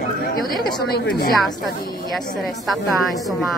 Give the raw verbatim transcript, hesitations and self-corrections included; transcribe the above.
Devo dire che sono entusiasta di essere stata, insomma,